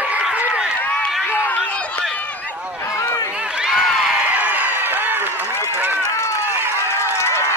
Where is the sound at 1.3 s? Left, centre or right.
Left.